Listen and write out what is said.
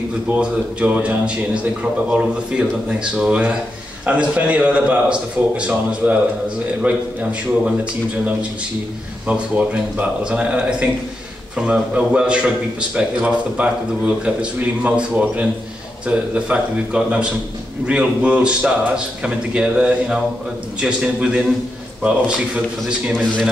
With both George and Shane, as they crop up all over the field, don't they? So, and there's plenty of other battles to focus on as well. Right, I'm sure when the teams are announced, you'll see mouth-watering battles. And I think from a Welsh rugby perspective, off the back of the World Cup, it's really mouth-watering the fact that we've got now some real world stars coming together, just within, well, obviously for this game within.